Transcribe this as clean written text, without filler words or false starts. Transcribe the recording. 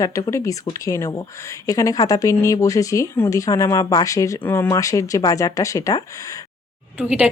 চারটে করে বিস্কুট খেয়ে নেবো। এখানে খাতা পেন নিয়ে বসেছি, মুদিখানা মাসের যে বাজারটা সেটা। টুকিটাকি।